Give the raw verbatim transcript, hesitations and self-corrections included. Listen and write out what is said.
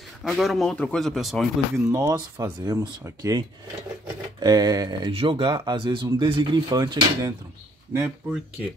Agora uma outra coisa, pessoal, inclusive nós fazemos, ok? É jogar às vezes um desengripante aqui dentro, né? Por quê?